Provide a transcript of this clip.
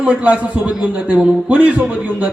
म्हटलं असं सोबत घेऊन जाते म्हणून? कोणी सोबत घेऊन जाते.